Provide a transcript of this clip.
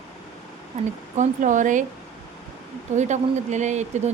आणि कॉर्नफ्लॉवर आहे तोही टाकून घेतलेला आहे 1 ते 2.